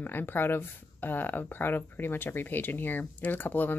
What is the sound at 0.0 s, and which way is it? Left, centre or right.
Speech, left.